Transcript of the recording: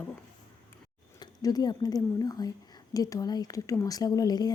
যদি আপনাদের মনে হয় যে তলায় একটু একটু মশলাগুলো লেগে।